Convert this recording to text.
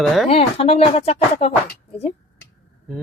হ্যাঁ, ঠান্ডা হলে আবার চাক্কা চাক্কা হবে। এই যে।